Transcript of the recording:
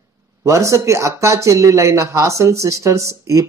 వరుసకి అక్కా చెల్లెలైన హాసన్ సిస్టర్స్ ఈ